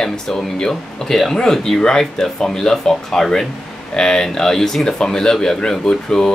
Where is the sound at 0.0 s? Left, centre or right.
Centre.